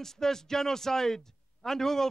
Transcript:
This genocide and who will